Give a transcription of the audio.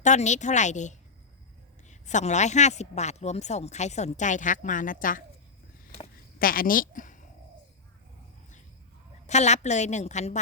ต้นนี้เท่าไหร่ดี250 บาทรวมส่งใครสนใจทักมานะจ๊ะ แต่อันนี้ ถ้ารับเลย1,000 บาท